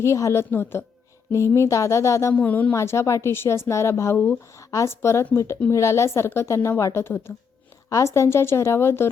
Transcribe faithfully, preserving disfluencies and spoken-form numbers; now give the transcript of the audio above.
हालत नव्हतं. नेहमी दादा दादा म्हणून माझ्या पाठीशी असणारा भाऊ आज परत मिट मिळाल्यासारखं त्यांना वाटत होतं. आज त्यांच्या चेहऱ्यावर.